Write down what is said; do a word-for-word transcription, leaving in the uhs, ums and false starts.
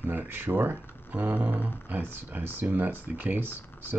Not sure. Uh, I, I assume that's the case. So.